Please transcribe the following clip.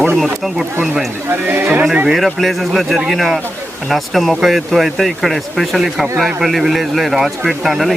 Road మొత్తం కొట్టుకొని పోయింది. సో మనకి వేరే ప్లేసెస్లో జరిగిన నష్టం ఒక ఎత్తు అయితే ఇక్కడ ఎస్పెషల్లీ కప్లాయిపల్లి విలేజ్లో రాజ్పేట్ తాండాలో.